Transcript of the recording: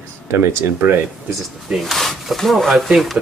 Damage in Brave. This is the thing. But now I think that